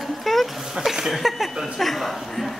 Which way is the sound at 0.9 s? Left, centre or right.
Centre.